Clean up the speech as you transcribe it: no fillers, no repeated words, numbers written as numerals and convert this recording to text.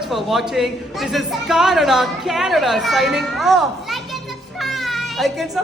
For watching. This is Canada signing off. Like and subscribe. Like and subscribe.